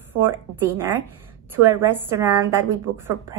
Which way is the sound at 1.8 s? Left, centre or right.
Centre.